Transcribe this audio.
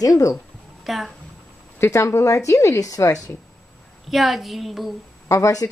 Один был? Да. Ты там был один или с Васей? Я один был. А Вася